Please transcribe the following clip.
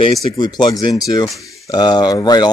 Basically plugs into, right